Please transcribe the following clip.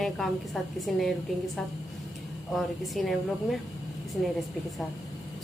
नए काम के साथ, किसी नए रूटीन के साथ और किसी नए व्लॉग में, किसी नए रेसिपी के साथ।